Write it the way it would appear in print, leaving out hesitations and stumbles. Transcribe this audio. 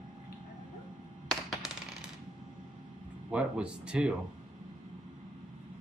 I don't know. What was two?